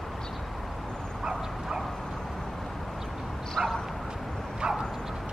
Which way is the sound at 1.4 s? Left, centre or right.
Centre.